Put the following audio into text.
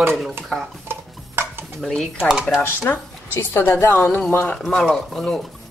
Luka mlika i brašna, čisto da da onu malo onu.